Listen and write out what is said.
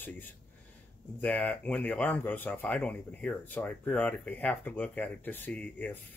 That when the alarm goes off, I don't even hear it. So I periodically have to look at it to see if